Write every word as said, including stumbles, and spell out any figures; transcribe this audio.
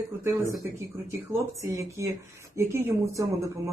Крутилися такі круті хлопці, які, які йому в цьому допомагали.